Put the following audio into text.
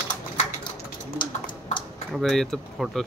अबे ये तो फोटो।